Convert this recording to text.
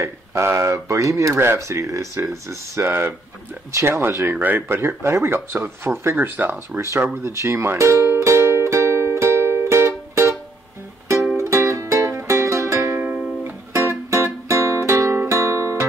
Bohemian Rhapsody. This is challenging, right? But here we go. So for fingerstyles, we start with the G minor.